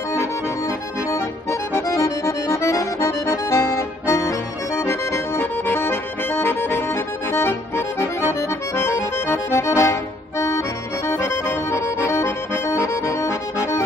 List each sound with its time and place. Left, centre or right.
0.1 s accordion: left
11.1 s accordion: left